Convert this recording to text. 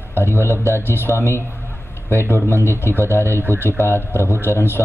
હરિવલ્લભદાસજી સ્વામી, વેડરોડ મંદિરથી પધારેલ પૂજ્યપાદ પ્રભુચરણ સ્વામી.